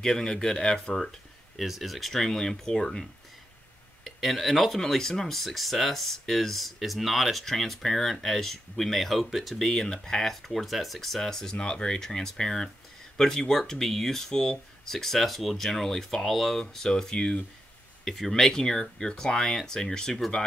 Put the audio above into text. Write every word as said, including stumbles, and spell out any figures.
Giving a good effort is, is extremely important. And, and ultimately, sometimes success is, is not as transparent as we may hope it to be, and the path towards that success is not very transparent. But if you work to be useful, success will generally follow. So if you if you're making your, your clients and your supervisors